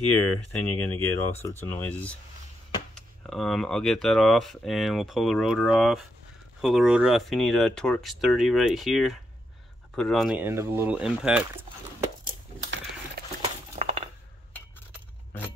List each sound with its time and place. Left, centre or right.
0.5 s speech: centre
3.3 s speech: centre
13.4 s a sound: right